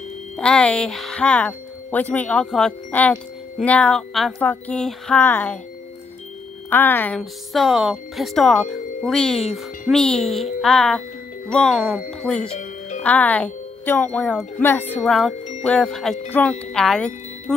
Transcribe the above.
I have way too many alcohol and now I'm fucking high. I'm so pissed off. Leave me alone, please. I don't want to mess around with a drunk addict.